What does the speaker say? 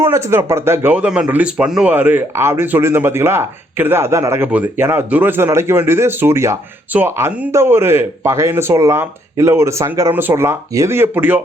நட்சத்திர படத்தை கௌதமன் ரிலீஸ் பண்ணுவார் அப்படின்னு சொல்லியிருந்தோம் பார்த்தீங்களா? கிட்டத்தட்ட அதான் நடக்க போகுது. ஏன்னா துருவ நட்சத்திரம் நடக்க வேண்டியது சூர்யா. ஸோ அந்த ஒரு பகைன்னு சொல்லலாம், இல்லை ஒரு சங்கரம்னு சொல்லலாம், எது எப்படியோ.